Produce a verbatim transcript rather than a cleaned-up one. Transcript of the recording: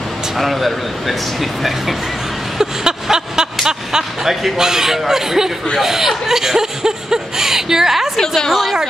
I don't know that it really fixed anything. I keep wanting to go, all right, we can do it for real now. Yeah. You're asking some really hard